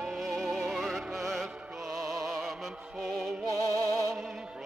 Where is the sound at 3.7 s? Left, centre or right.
Right.